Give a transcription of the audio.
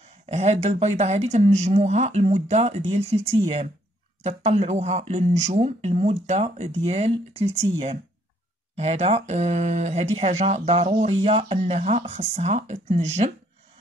هاد البيضة هذه تنجموها لمدة ديال 3 أيام، تطلعوها للنجوم لمدة ديال 3 أيام. هذه حاجة ضرورية انها خصها تنجم.